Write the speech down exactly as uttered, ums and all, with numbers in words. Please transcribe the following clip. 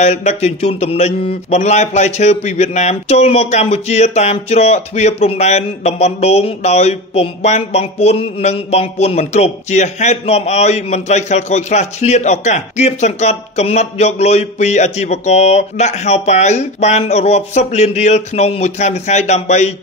ដឹកជញ្ជូនទំនិញបន្លែផ្លែឈើពីវៀតណាមចូលមកកម្ពុជាតាមច្រកទ្វារព្រំដែនតំបន់ដូងដោយពុំបានបង់ពន្ធនិងបង់ពន្ធមិនគ្រប់ ជាហេតុនាំឲ្យមន្ត្រីខិលខូចខ្លះឆ្លៀតឱកាសគៀបសង្កត់កំណត់យកលុយពីអាជីវករដាក់ហោប៉ៅបានរាប់សិបលានរៀលក្នុងមួយថ្ងៃមួយថ្ងៃដើម្បី